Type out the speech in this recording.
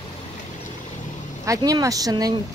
Одни машины.